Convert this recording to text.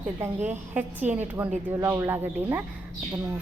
ಇದ್ದಂಗೆ ಹೆಚ್ಚು ಏನು ಇಟ್ಕೊಂಡಿದ್ವಲ್ಲ ಉಳ್ಳಾಗಡ್ಡಿನ ಅದನ್ನು.